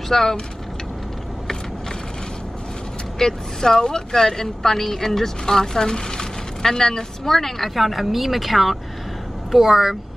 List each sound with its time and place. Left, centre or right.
0.1 s speech: centre
3.2 s a woman's voice: centre
7.2 s speech: centre
7.7 s speech: centre
9.6 s speech: centre